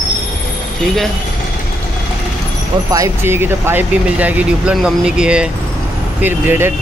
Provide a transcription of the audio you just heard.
ठीक है। और पाइप चाहिएगी तो पाइप भी मिल जाएगी, ड्यूप्लन कंपनी की है। फिर ब्रेडेड।